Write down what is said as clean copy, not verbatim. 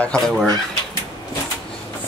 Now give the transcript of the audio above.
How they work.